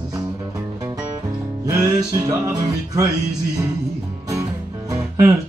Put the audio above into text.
Yeah, she's driving me crazy. And